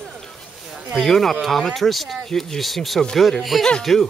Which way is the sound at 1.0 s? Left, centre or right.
Centre.